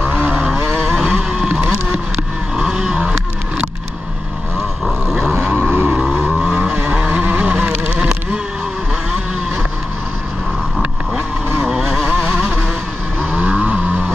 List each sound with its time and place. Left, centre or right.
0.2 s vehicle: right
0.9 s vehicle: centre
5.0 s vehicle: centre
5.5 s a sound: right
5.9 s vehicle: centre
8.0 s insect: centre
11.6 s vehicle: centre
13.5 s vehicle: right